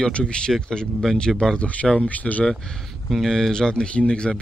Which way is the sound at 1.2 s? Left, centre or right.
Left.